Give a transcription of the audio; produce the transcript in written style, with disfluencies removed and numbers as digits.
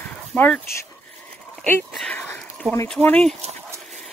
March 8th, 2020.